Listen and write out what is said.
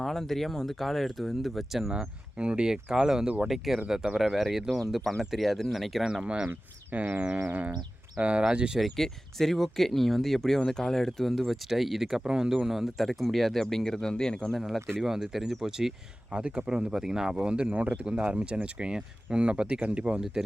ஆழம் தெரியாமல் வந்து காலை எடுத்து வந்து வச்சேன்னா உன்னுடைய காலை வந்து உடைக்கிறத தவிர வேறு எதுவும் வந்து பண்ண தெரியாதுன்னு நினைக்கிறேன் நம்ம ராஜேஸ்வரிக்கு. சரி ஓகே, நீ வந்து எப்படியோ வந்து காலை எடுத்து வந்து வச்சுட்ட, இதுக்கப்புறம் வந்து உன்னை வந்து தடுக்க முடியாது அப்படிங்கிறது வந்து எனக்கு வந்து நல்லா தெளிவாக வந்து தெரிஞ்சு போச்சு. அதுக்கப்புறம் வந்து பார்த்திங்கன்னா அவள் வந்து நோண்டுறதுக்கு வந்து ஆரம்பித்தான்னு வச்சுக்கோங்க, உன்னை பற்றி கண்டிப்பாக வந்து தெரிஞ்சு.